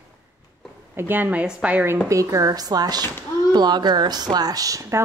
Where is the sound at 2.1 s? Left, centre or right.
Right.